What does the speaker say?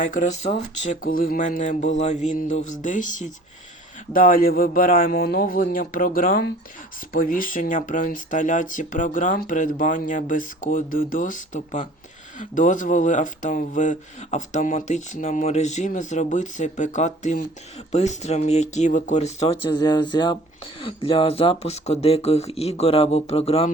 Microsoft, ще коли в мене була Windows 10. Далі вибираємо оновлення програм, сповіщення про інсталяцію програм, придбання без коду доступу, дозволи в автоматичному режимі зробити цей ПК тим пристроєм, який використовується для запуску деяких ігор або програм.